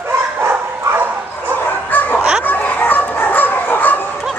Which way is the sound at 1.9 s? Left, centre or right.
Left.